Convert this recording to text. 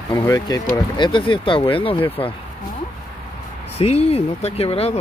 Vamos a ver qué hay por acá. Este sí está bueno, jefa. ¿Ah? Sí, no está quebrado.